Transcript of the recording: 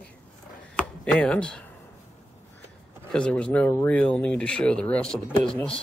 And because there was no real need to show the rest of the business,